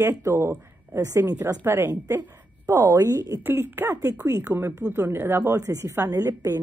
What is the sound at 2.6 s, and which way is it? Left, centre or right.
Speech, right.